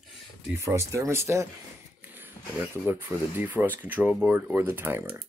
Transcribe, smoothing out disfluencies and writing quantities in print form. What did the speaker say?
Defrost thermostat. I have to look for the defrost control board or the timer.